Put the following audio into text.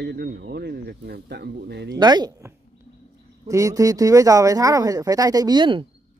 Nó nổ nên được làm tạm vụ này đi. Đấy. Thì bây giờ phải tháo là phải tay tay biên.